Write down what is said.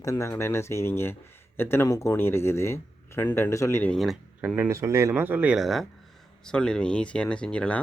தந்தாங்கன்னா என்ன செய்வீங்க? எத்தனை முக்கோணி இருக்குது? ரெண்டு ரெண்டு சொல்லிடுவீங்க. என்ன ரெண்டு ரெண்டு சொல்ல இயலுமா? சொல்ல இயலாதா? சொல்லிடுவீங்க. ஈஸியாக என்ன செஞ்சிடலாம்?